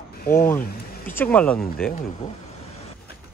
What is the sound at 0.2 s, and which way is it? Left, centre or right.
Speech, left.